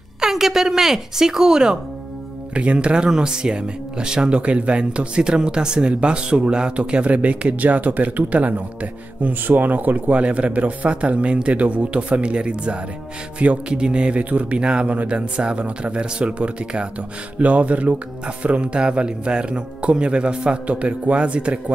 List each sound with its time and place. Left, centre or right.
0.2 s speech: centre
2.5 s speech: right
9.2 s speech: right